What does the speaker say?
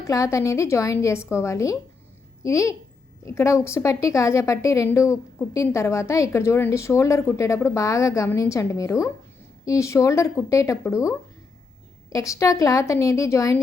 Cloth అనేది join చేసుకోవాలి. ఇది ఇక్కడ ఉక్సు పట్టి కాజా పట్టి రెండు కుట్టిన తర్వాత ఇక్కడ చూడండి, షోల్డర్ కుట్టేటప్పుడు బాగా గమనించండి మీరు. ఈ షోల్డర్ కుట్టేటప్పుడు ఎక్స్ట్రా క్లాత్ అనేది జాయిన్.